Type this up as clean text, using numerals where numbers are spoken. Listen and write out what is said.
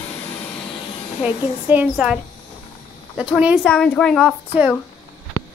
Okay, stay inside. The tornado siren's going off too.